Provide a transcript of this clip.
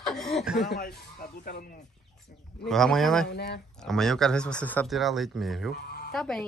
Não, mas adulta ela não. Mas amanhã, né? Não, né? Amanhã eu quero ver se você sabe tirar leite mesmo, viu? Tá bem.